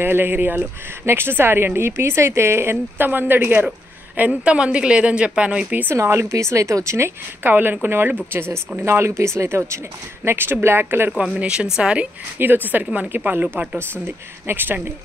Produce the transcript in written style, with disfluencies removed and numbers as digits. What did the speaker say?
లెహరియాలో. Next sari అండి. ఈ piece అయితే ఎంతమంది అడిగారు, ఎంతమందికి లేదని చెప్పాను. ఈ పీస్ 4 పీసులు అయితే వచ్చినాయి. కావాలనుకునే వాళ్ళు బుక్ చేసేసుకోండి. 4 పీసులు అయితే వచ్చినాయి. Next black colour combination sari. ఇది వచ్చేసరికి మనకి పళ్ళు పాటు వస్తుంది. నెక్స్ట్ అండి.